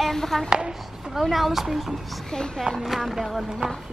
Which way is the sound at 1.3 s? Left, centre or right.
Centre.